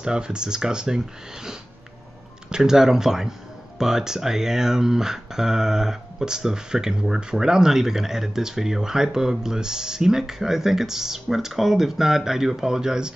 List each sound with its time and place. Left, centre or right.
0.0 s speech: centre